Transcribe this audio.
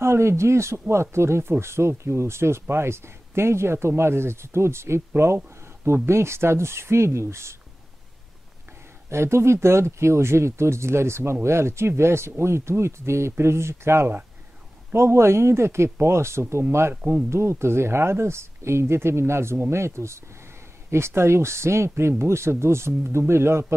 Além disso, o ator reforçou que os seus pais tendem a tomar as atitudes em prol do bem-estar dos filhos, duvidando que os genitores de Larissa Manoela tivessem o intuito de prejudicá-la. Logo, ainda que possam tomar condutas erradas em determinados momentos, estariam sempre em busca do melhor.